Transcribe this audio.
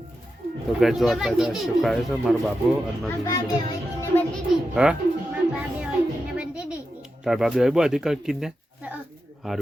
તો ગાઈસ, જો અત્યારે અશોક આવ્યો છે, મારો બાબો અને મારી બીજી. હા, તાર ભાભી આવી બધી કિન્ને. સારું.